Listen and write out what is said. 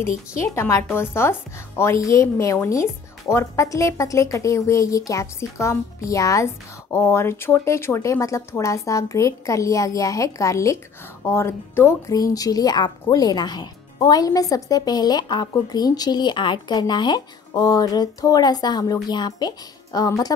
देखिए tomato sauce और ये मेयोनीज और पतले पतले कटे हुए ये कैप्सिकम, प्याज और छोटे छोटे मतलब थोड़ा सा ग्रेट कर लिया गया है गार्लिक और 2 ग्रीन चिली आपको लेना है। ऑयल में सबसे पहले आपको green chilli add करना है और थोड़ा सा हम लोग यहाँ पे मतलब।